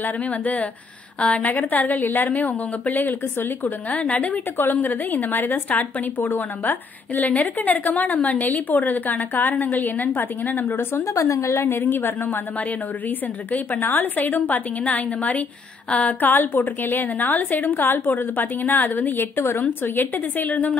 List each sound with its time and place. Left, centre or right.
0.0 s a woman's voice: left
4.6 s a woman's voice: left
11.1 s a woman's voice: left
11.6 s a woman's voice: left
13.5 s a woman's voice: left